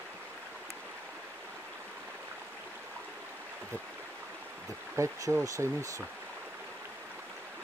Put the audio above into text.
De pecho cenizo.